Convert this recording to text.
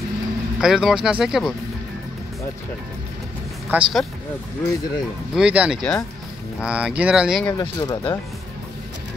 Qayerda mashinasi aka bu? Qashqir. Qashqir? Bo'ydi rayon. Bo'ydaniki, ha? Generalniy ham gaplashilaveradi.